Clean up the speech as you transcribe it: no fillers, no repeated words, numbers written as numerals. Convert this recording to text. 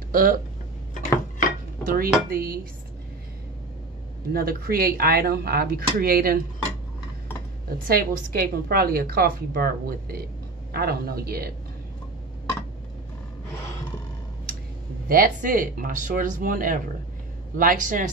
Up 3 of these. Another create item. I'll be creating a tablescape and probably a coffee bar with it. I don't know yet. That's it. My shortest one ever. Like, share, and